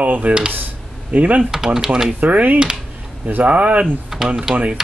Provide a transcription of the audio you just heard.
Is even, 123 is odd, 123.